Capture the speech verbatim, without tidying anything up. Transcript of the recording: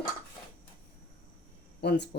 ಒಂದು ಸ್ಪೂನ್.